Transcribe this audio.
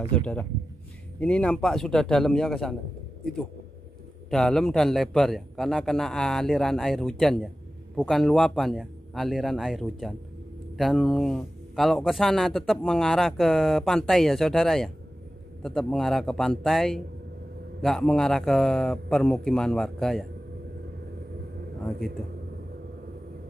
Saudara. Ini nampak sudah dalam ya ke sana. Itu dalam dan lebar ya, karena kena aliran air hujan ya, bukan luapan ya, aliran air hujan. Dan kalau ke sana tetap mengarah ke pantai ya saudara ya, tetap mengarah ke pantai, nggak mengarah ke permukiman warga ya. Nah, gitu.